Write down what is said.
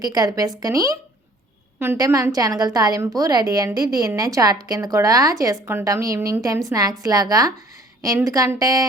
కదిపేసుకుని ఉంటే మన శనగల తాలింపు రెడీ అండి. దీన్నే చాట్ కింద కూడా చేసుకుంటాం evening time snacks లాగా. ఎందుకంటే.